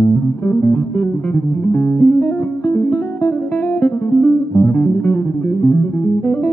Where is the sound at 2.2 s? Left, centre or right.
Left.